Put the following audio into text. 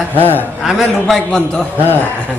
ಆಮೇಲೆ ರೂಪಾಯಿಗೆ ಬಂತು.